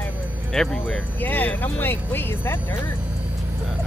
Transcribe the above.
Everywhere. Yeah, and I'm like, wait, is that dirt?